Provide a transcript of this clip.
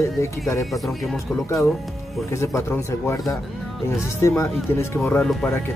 De quitar el patrón que hemos colocado, porque ese patrón se guarda en el sistema y tienes que borrarlo para que